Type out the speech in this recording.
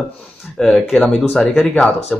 che la Medusa ha ricaricato. Se